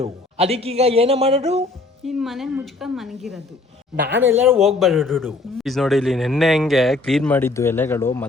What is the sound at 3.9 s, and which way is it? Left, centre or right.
Speech, right.